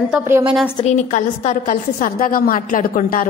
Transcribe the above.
ఎంతో ప్రియమైన స్త్రీని కలుస్తారు, కలిసి సరదాగా మాట్లాడుకుంటారు.